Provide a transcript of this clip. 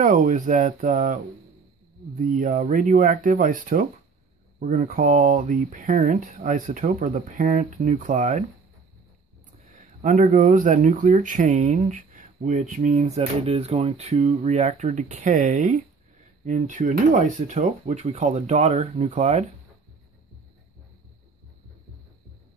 Show is that the radioactive isotope, we're going to call the parent isotope or the parent nuclide, undergoes that nuclear change, which means that it is going to react or decay into a new isotope, which we call the daughter nuclide.